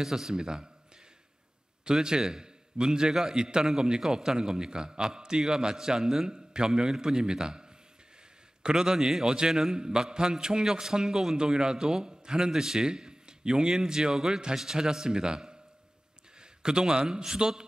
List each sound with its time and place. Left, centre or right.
0.0 s a man's voice: centre
1.9 s a man's voice: centre